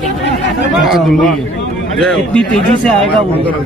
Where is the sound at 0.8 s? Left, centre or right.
Centre.